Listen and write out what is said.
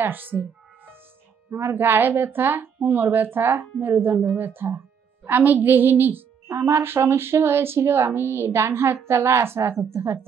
আসছি। আমার গায়ে ব্যথা, কোমর ব্যথা, মেরুদণ্ড ব্যথা। আমি গৃহিণী। আমার সমস্যা হয়েছিল, আমি ডান হাতটা লাড়াচাড়া করতে পারতাম।